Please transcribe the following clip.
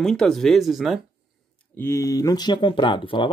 Muitas vezes, né? E não tinha comprado. Falava,